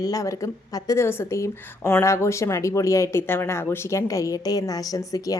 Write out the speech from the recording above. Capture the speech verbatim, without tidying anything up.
എല്ലാവർക്കും പത്ത് ദിവസത്തെയും ഓണാഘോഷം അടിപൊളിയായിട്ട് ഇത്തവണ ആഘോഷിക്കാൻ കഴിയട്ടെ എന്ന് ആശംസിക്കുകയാണ്.